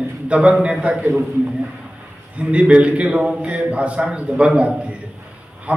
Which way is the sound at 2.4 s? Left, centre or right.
Centre.